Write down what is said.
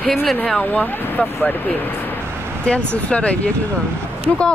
Himlen herover. Fuck, hvor er det pænt. Det er altid flottere i virkeligheden. Nu går